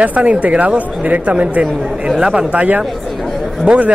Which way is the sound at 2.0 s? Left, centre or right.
Centre.